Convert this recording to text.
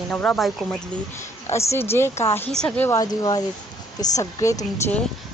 नवरा बायकोमधली, असे जे काही सगळे वादविवाद आहेत ते सगळे तुमचे.